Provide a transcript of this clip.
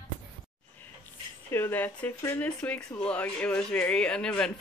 So that's it for this week's vlog. It was very uneventful.